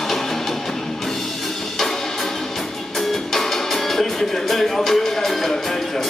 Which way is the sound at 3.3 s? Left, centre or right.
Centre.